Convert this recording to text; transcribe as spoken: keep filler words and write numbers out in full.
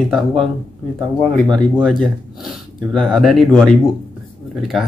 Minta uang, minta uang lima ribu aja. Dia bilang ada nih dua ribu, udah dikasih.